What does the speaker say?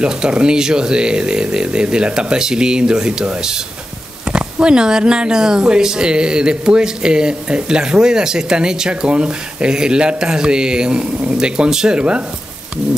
Los tornillos de la tapa de cilindros y todo eso. Bueno, Bernardo. Después las ruedas están hechas con latas de conserva.